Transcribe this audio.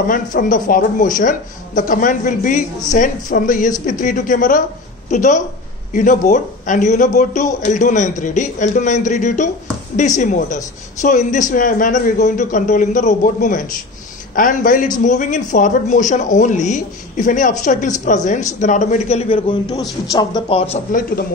Command from the forward motion, the command will be sent from the ESP32 camera to the Uno board and Uno board to L293D, L293D to DC motors. So in this manner we are going to controlling the robot movements. And while it's moving in forward motion only, if any obstacles presents, then automatically we are going to switch off the power supply to the motor.